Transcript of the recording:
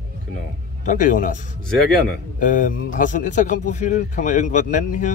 Genau. Danke, Jonas. Sehr gerne. Hast du ein Instagram-Profil? Kann man irgendwas nennen hier?